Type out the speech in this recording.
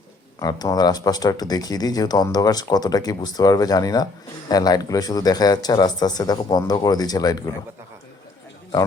আর তোমাদের আশপাশটা একটু দেখিয়ে দিই, যেহেতু অন্ধকার কতটা কি বুঝতে পারবে জানি না। হ্যাঁ, লাইটগুলো শুধু দেখা যাচ্ছে, আর আস্তে আস্তে দেখো বন্ধ করে দিয়েছে লাইটগুলো।